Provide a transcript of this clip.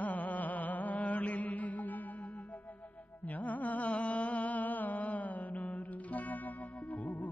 ഞാനൊരു.